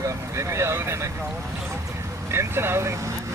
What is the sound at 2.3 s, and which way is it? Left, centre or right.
Vehicle, right.